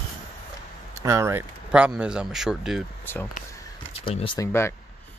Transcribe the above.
All right, problem is I'm a short dude, so let's bring this thing back.